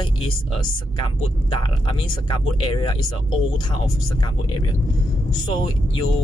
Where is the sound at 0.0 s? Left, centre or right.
Centre.